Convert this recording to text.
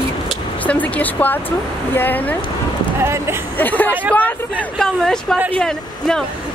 Estamos aqui às 4 e a Ana. Às 4? Calma, às 4 e a Ana. Não.